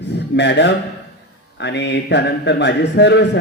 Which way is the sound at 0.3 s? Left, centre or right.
Left.